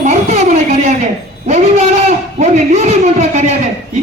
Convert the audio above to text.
மருத்துவமனை கிடையாது, ஒழுங்கான ஒரு நீதிமன்றம் கிடையாது.